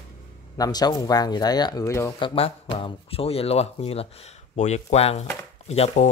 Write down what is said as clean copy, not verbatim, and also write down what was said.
5-6 con vang gì đấy á, gửi cho các bác, và một số dây loa cũng như là bộ dây quang Japo.